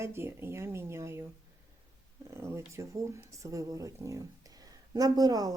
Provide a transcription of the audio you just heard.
Я міняю лицьову з виворотньою. Набирала.